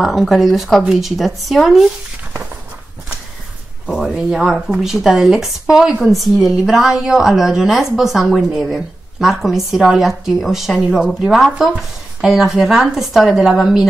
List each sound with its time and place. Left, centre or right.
0.0 s a woman's voice: centre
3.8 s a woman's voice: centre